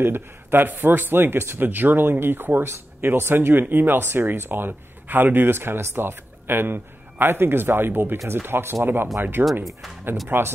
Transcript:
That first link is to the journaling eCourse. It'll send you an email series on how to do this kind of stuff. And I think is valuable because it talks a lot about my journey and the process.